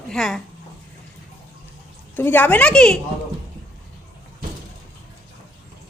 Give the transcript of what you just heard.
হ্যাঁ, তুমি যাবে নাকি?